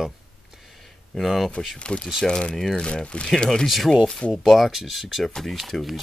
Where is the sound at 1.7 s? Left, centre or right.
Left.